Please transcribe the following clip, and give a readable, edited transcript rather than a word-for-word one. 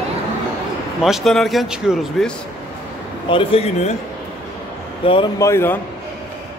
Maçtan erken çıkıyoruz biz. Arife günü. Yarın bayram.